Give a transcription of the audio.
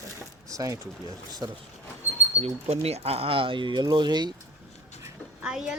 60 રૂપિયા છે, સરસ. પછી ઉપરની આ યલો છે ઈ? આ.